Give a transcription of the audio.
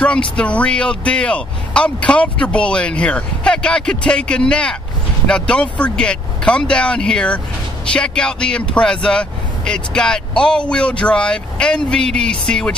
Trunk's the real deal. I'm comfortable in here. Heck, I could take a nap. Now don't forget, come down here, check out the Impreza. It's got all-wheel drive, NVDC, which